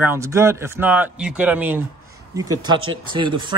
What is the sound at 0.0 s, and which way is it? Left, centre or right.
A man's voice, centre.